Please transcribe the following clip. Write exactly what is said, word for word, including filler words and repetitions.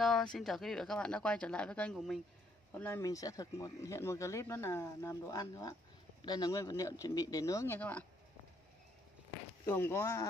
Hello, xin chào quý vị và các bạn đã quay trở lại với kênh của mình. Hôm nay mình sẽ thực một hiện một clip đó là làm đồ ăn các bạn. Đây là nguyên vật liệu chuẩn bị để nướng nha các bạn. Gồm có.